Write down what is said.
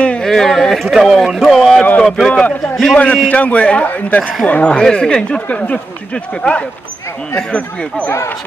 Tutawaondoa, tutawapeleka vijijini. Bwana picha yangu nitachukua. Sikia, njoo chukue picha. Njoo tupige picha.